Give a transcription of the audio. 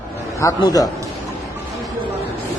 হাত মোজা।